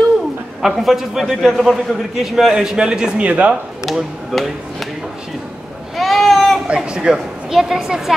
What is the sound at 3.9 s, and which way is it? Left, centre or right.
Speech, centre.